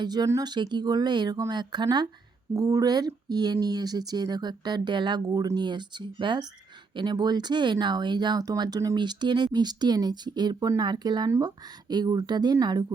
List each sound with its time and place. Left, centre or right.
0.0 s speech: centre